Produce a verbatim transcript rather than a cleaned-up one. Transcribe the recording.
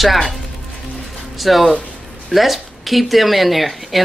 Shot. So let's keep them in there. In